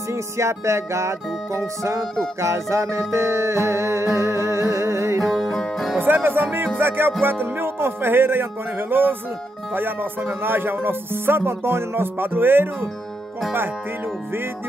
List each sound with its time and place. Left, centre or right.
0.1 s music: right
5.2 s music: centre
5.9 s music: right